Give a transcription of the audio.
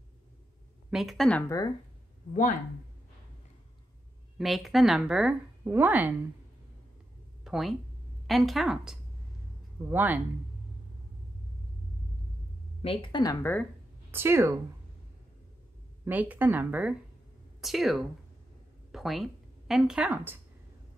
Make the number 1. Make the number 1. Point and count. 1. Make the number 2. Make the number 2. Point and count.